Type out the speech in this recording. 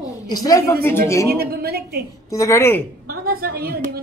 Is life a video game? Hindi na bumalik eh. Tita Gertie. Baka nasa kayo, di ba?